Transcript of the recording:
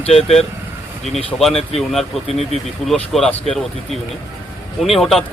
পঞ্চায়েতের যিনি সভানেত্রী, ওনার প্রতিনিধি দীপু লস্কর আজকের অতিথি, উনি হঠাৎ।